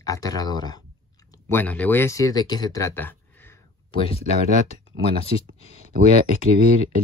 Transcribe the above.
Aterradora. Bueno, le voy a decir de qué se trata. Pues la verdad, bueno, sí, le voy a escribir el